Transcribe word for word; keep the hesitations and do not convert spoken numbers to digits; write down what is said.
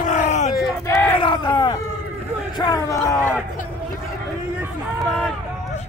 On! Get up there! Come on! This is bad.